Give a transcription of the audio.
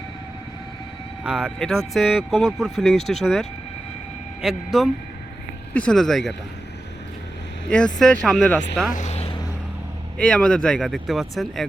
আর এটা হচ্ছে কোমরপুর ফিলিং স্টেশনের একদম পিছনের জায়গাটা। এ হচ্ছে সামনের রাস্তা, এই আমাদের জায়গা দেখতে পাচ্ছেন।